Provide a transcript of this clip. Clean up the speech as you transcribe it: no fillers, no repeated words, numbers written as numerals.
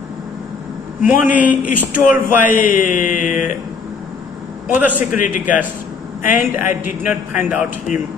Money stole by other security guards, and I did not find out him.